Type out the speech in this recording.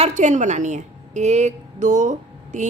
4 chain बनानी है, 1 2 3।